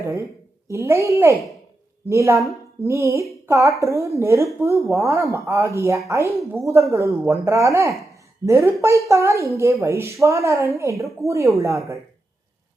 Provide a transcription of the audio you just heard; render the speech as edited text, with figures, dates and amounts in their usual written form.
இல்லை இல்லை, நிலம், நீர், காற்று, நெருப்பு, வானம் ஆகிய ஐம்பூதங்களுள் ஒன்றான நெருப்பைத்தான் இங்கே வைஸ்வானரன் என்று கூறியுள்ளார்கள்.